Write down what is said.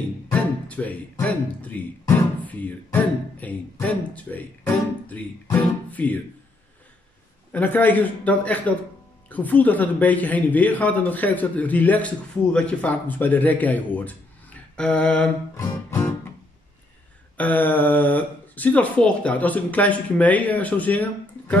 En 2 en 3 en 4 en 1 en 2 en 3 en 4. En dan krijg je dat echt dat gevoel dat dat een beetje heen en weer gaat. En dat geeft dat relaxte gevoel wat je vaak dus bij de reggae hoort. Ziet dat volgt uit. Als ik een klein stukje mee zou zingen, krijg